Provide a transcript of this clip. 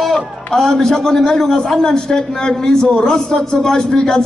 Ich habe noch eine Meldung aus anderen Städten irgendwie, so Rostock zum Beispiel, ganz